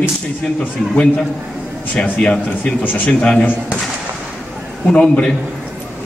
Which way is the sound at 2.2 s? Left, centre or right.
Centre.